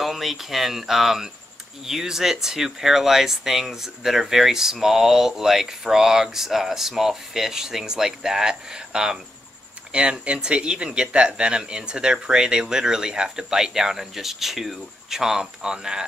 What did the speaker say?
Only can use it to paralyze things that are very small, like frogs, small fish, things like that. And to even get that venom into their prey, they literally have to bite down and just chew, chomp on that.